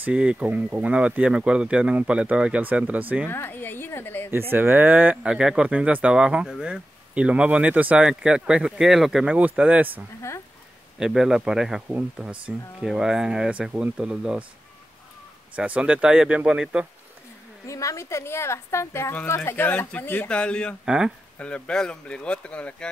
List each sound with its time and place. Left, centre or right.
0.0 s speech: centre
3.3 s speech: left
4.3 s speech: right
5.1 s speech: centre
11.0 s speech: centre
11.9 s speech: centre
15.5 s speech: centre
17.6 s a woman's voice: left; by 20.7 s centre
20.8 s speech: centre
21.4 s speech: centre